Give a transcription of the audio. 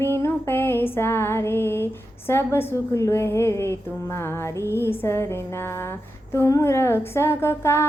બિનુ પૈસારે, સબ સુખ લહેરે તુમારી સરના. તુમ રક્ષક.